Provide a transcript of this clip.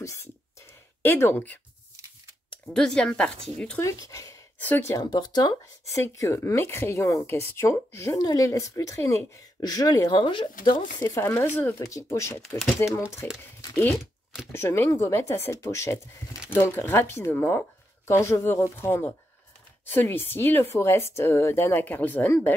Aussi. Et donc, deuxième partie du truc, ce qui est important, c'est que mes crayons en question, je ne les laisse plus traîner. Je les range dans ces fameuses petites pochettes que je vous ai montrées. Et je mets une gommette à cette pochette. Donc, rapidement, quand je veux reprendre celui-ci, le Forest d'Anna Carlson,